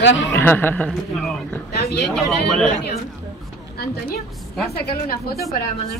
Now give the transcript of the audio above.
Está bien llorar, Antonio. Antonio, ¿puedo sacarle una foto para mandar?